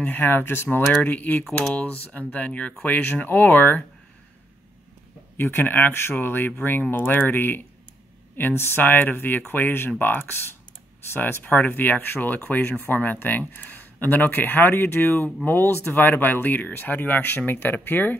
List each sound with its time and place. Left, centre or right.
0.1 s speech: left
5.4 s speech: left